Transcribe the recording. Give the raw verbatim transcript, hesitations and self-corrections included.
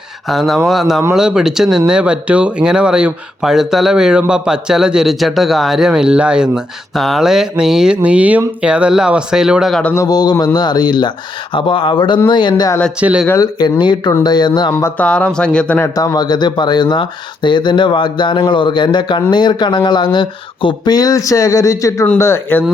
നമ്മ നമ്മൾ പിടിച്ച് നിന്നേ പറ്റൂ. ഇങ്ങനെ പറയും, പഴുത്തല വീഴുമ്പോൾ പച്ചല ചിരിച്ചിട്ട് കാര്യമില്ല എന്ന്. നാളെ നീ നീയും ഏതെല്ലാം അവസ്ഥയിലൂടെ കടന്നു പോകുമെന്ന് അറിയില്ല. അപ്പോൾ അവിടുന്ന് എൻ്റെ അലച്ചിലുകൾ എണ്ണിയിട്ടുണ്ട് എന്ന് അമ്പത്താറാം സങ്കീർത്തനം എട്ടാം വാക്യത്തിൽ പറയുന്ന ദൈവത്തിൻ്റെ വാഗ്ദാനങ്ങൾ ഓർക്കുക. എൻ്റെ കണ്ണീർ കണങ്ങൾ അങ്ങ് കുപ്പിയിൽ ശേഖരിച്ചിട്ടുണ്ട് എന്ന്.